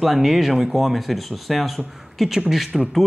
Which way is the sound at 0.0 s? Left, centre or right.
Centre.